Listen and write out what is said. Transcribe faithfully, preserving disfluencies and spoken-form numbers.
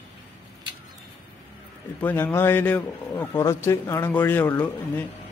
ഇപ്പോൾ ഞങ്ങളുടെ കയ്യിൽ കുറച്ച് നാടൻ കോഴിയേ ഉള്ളൂ. ഇനി.